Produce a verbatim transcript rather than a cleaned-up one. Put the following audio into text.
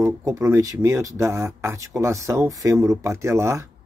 Comprometimento da articulação fêmuro-patelar.